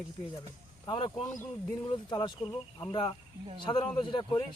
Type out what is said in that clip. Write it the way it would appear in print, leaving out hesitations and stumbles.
পেয়ে যাবে। তো আমরা কোন দিনগুলোতে তালাশ করব? আমরা সাধারণত যেটা করি।